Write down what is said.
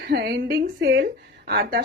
ending sell, আর তার